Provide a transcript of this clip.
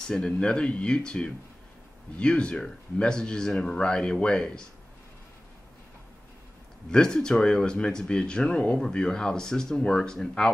Send another YouTube user messages in a variety of ways. This tutorial is meant to be a general overview of how the system works and